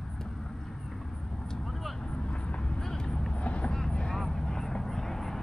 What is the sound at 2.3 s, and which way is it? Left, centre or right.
Vehicle, left.